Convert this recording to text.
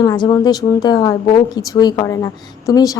মাঝে মধ্যে শুনতে হয় বউ কিছুই করে না, তুমি।